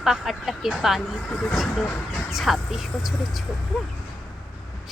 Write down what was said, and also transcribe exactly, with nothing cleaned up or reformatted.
পাহাড়টাকে বানিয়ে তুলেছিল ছাব্বিশ বছরের ছোকরা।